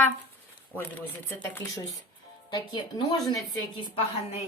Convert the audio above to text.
Ой, друзі, це такі щось, такі ножниці якісь поганенькі.